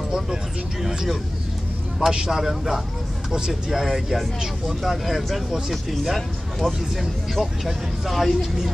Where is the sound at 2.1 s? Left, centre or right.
Right.